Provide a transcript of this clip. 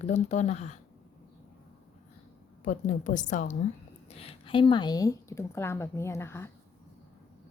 เริ่มต้นนะคะ ปลด1ปลด2ให้ไหมอยู่ตรงกลางแบบนี้นะคะ